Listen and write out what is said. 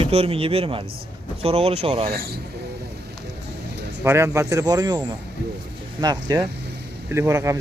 4000 ga bermadingiz. So'rab olishaveradi. Variant barter bormi, yo'qmi? Yo'q. Naqdga. Telefon raqamingizni.